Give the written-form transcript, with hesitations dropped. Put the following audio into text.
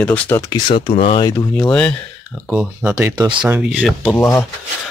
Nedostatky sa tu nájdu hnilé, ako na tejto sa vidí, že podlaha.